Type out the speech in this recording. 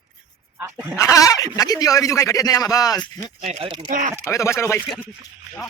નાખી જ દ્યો હવે, બીજું કઈ ઘટે જ નહીં આમાં, બસ. હવે તો બસ કરો ભાઈ.